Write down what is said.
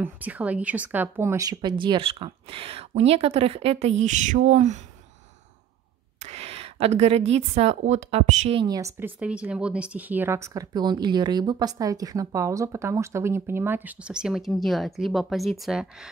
Психологическая помощь и поддержка. У некоторых это еще отгородиться от общения с представителем водной стихии рак, скорпион или рыбы, поставить их на паузу, потому что вы не понимаете, что со всем этим делать. Либо позиция